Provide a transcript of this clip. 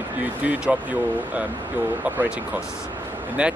You do drop your operating costs, and that